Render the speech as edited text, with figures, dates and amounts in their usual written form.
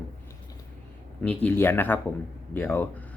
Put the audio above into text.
มีกี่เหรียญนะครับผมเดี๋ยว